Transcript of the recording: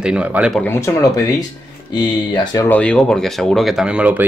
¿Vale? Porque muchos me lo pedís y así os lo digo porque seguro que también me lo pedís.